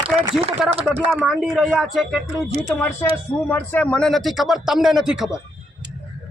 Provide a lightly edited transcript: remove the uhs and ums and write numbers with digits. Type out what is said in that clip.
આપણે જીત તરફ ડગલા માંડી રહ્યા છે. કેટલી જીત મળશે, શું મળશે, મને નથી ખબર, તમને નથી ખબર.